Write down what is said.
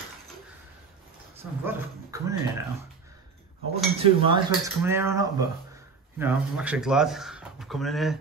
So I'm glad I've come in here now. I wasn't too minded whether to come in here or not, but you know, I'm actually glad I've come in here.